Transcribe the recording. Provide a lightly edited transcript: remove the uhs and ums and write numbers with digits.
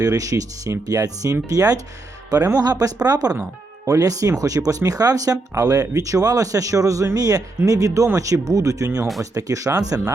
4-6, 7-5, 7-5. Перемога безпрапорно. Ольясім хоч і посміхався, але відчувалося, що розуміє, невідомо, чи будуть у нього ось такі шанси на